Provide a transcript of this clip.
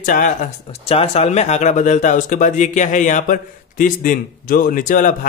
4 साल में आंकड़ा बदलता है। उसके बाद ये क्या है, यहाँ पर 30 दिन, जो नीचे वाला भाग।